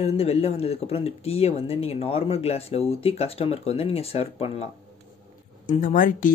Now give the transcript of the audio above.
இருந்து வெளில வந்ததுக்கப்புறம் அந்த டீயை வந்து நீங்கள் நார்மல் கிளாஸில் ஊற்றி கஸ்டமருக்கு வந்து நீங்கள் சர்வ் பண்ணலாம். இந்த மாதிரி டீ.